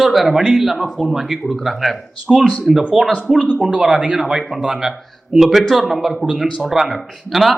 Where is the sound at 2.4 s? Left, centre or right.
Left.